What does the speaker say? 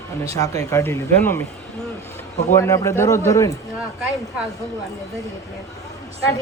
અને શાકય કાઢી લીધું હે ને મમ્મી? ભગવાનને આપણે દરરોજ ધરવી ને? હા, કાયમ થાળ ભગવાનને ધરીએ એટલે. કાઢી.